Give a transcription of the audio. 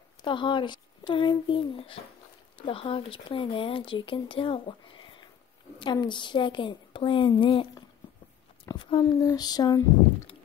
The hottest. I'm Venus, the hottest planet, as you can tell. I'm the second planet from the sun.